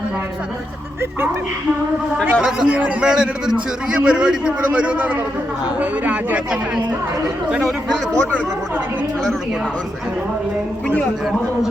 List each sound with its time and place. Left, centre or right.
2.4 s a man's voice: centre